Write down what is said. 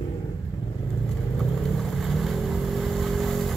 (no speech)